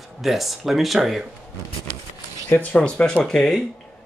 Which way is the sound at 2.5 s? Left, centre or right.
Left.